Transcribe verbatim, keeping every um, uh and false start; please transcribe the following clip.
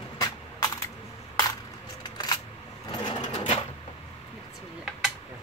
بسم الله.